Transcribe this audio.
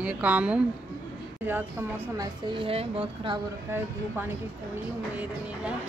काम हूँ। आज का मौसम ऐसे ही है, बहुत ख़राब हो रखा है, धूप आने की कोई उम्मीद नहीं है।